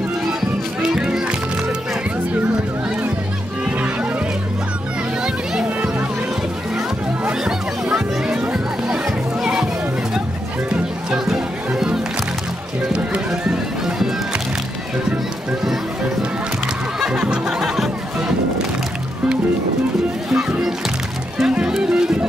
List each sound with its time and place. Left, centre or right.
0.3 s music: centre
3.6 s music: centre
5.2 s music: centre
7.2 s music: centre
10.7 s music: centre
17.0 s music: centre
20.2 s music: centre